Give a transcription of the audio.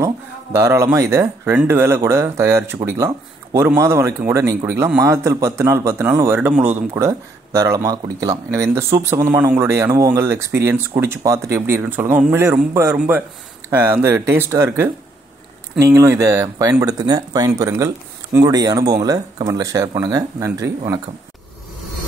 தாராளமாக இதை 2 வேளை கூட தயாரித்து குடிக்கலாம். ஒரு மாதம் வரைக்கும் கூட நீங்கள் குடிக்கலாம். மாதத்தில் 10 நாள் 10 நாள் வருடம் முழுவதும் கூட தாராளமாக குடிக்கலாம். எனவே இந்த சூப் சம்மந்தமான உங்களுடைய அனுபவங்கள், எக்ஸ்பீரியன்ஸ், குடித்து பார்த்துட்டு எப்படி இருக்குன்னு சொல்லுங்கள். உண்மையிலேயே ரொம்ப ரொம்ப வந்து டேஸ்ட்டாக இருக்குது. நீங்களும் இதை பயன்படுத்துங்க, பயன்பெறுங்கள். உங்களுடைய அனுபவங்களை கமெண்டில் ஷேர் பண்ணுங்கள். நன்றி, வணக்கம்.